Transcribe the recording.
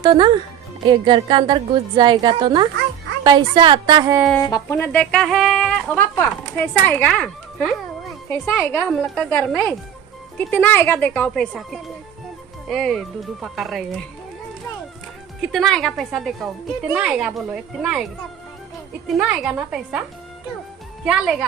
तो ना ये घर का अंदर घुस जाएगा तो ना पैसा आता है। बापू ने देखा है, ओ बापा पैसा आएगा, हाँ? पैसा आएगा हम लोग का घर में, कितना आएगा देखो पैसा। ए दूधू पकड़ रही है, कितना आएगा पैसा देखो, इतना आएगा बोलो, इतना आएगा, इतना आएगा ना पैसा। क्या लेगा?